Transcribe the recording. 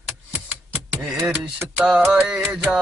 ایہہ رشتہ اے۔